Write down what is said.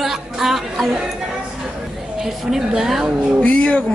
Headphone-nya bau. Iya.